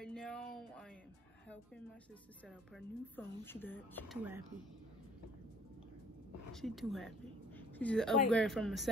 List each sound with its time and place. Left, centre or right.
0.0 s a sound: centre
2.4 s a woman's voice: centre
6.5 s a woman's voice: centre